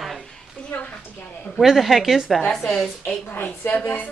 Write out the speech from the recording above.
Then you don't have to get it. Where the heck is that? That says 8.7.